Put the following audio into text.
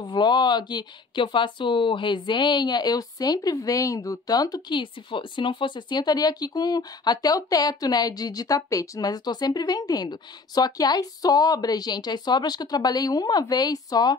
Vlog, que eu faço resenha, eu sempre vendo. Tanto que se não fosse assim, eu estaria aqui com até o teto, né, de tapetes, mas eu tô sempre vendendo. Só que as sobras, gente, as sobras que eu trabalhei uma vez só,